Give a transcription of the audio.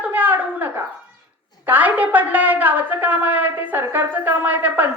तुम्ही अडवू नका. काय ते पडलंय, गावाचं काम आहे ते, सरकारचं काम आहे ते.